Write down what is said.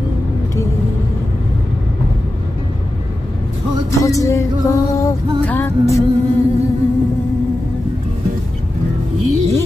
터질 것 같은.